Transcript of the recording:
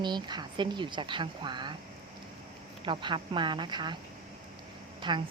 นี้ค่ะเส้นที่อยู่จากทางขวา เราพับมานะคะ ทาง